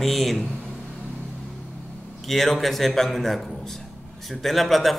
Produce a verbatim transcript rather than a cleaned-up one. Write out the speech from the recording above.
Mil, quiero que sepan una cosa. Si usted en la plataforma